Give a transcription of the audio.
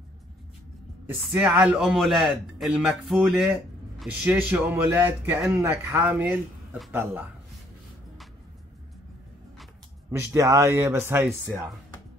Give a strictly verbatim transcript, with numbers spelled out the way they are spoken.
الساعة ال AMOLED المكفولة، الشاشة AMOLED كأنك حامل. اطلع، مش دعاية بس هاي الساعة.